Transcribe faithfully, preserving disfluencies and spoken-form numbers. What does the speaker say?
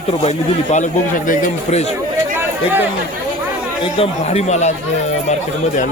रुपयांनी दिली. पालक बघू शकता, एकदम फ्रेश, एकदम एकदम भारी माल आज मार्केटमध्ये.